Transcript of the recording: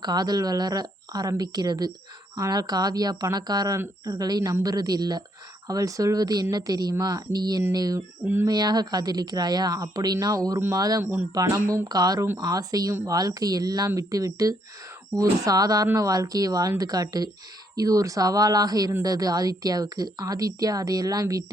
காதல் வளர ஆரம்பிக்கிறது. ஆனால் காவ்யா பணக்காரர்களை நம்புறது இல்ல. அவள் சொல்வது என்ன தெரியுமா? நீ என்னை உண்மையாக காதலிக்கிறாயா? அப்படின்னா ஒரு மாதம் உன் பணமும் காரும் ஆசையும் வாழ்க்கை எல்லாம் விட்டுவிட்டு ஒரு சாதாரண வாழ்க்கையை வாழ்ந்து காட்டு. இது ஒரு சவாலாக இருந்தது ஆதித்யாவுக்கு. ஆதித்யா அதையெல்லாம் விட்டு.